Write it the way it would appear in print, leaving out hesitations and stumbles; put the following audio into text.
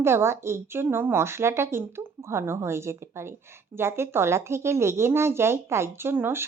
দেওয়া, এর জন্য মশলাটা কিন্তু ঘন হয়ে যেতে পারে, যাতে তলা থেকে লেগে না যায় তার জন্য।